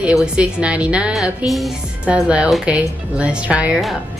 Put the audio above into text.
It was $6.99 a piece. So I was like, okay, let's try her out.